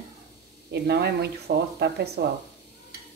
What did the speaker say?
Ele não é muito forte, tá, pessoal?